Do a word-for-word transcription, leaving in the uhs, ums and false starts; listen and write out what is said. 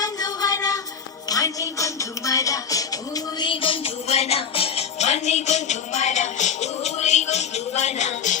ಒಂದು ವನ, ಮನೆಗೊಂದು ಮರ, ಊರಿಗೊಂದು ವನ, ಮನೆಗೊಂದು ಮರ, ಊರಿಗೊಂದು ವನ.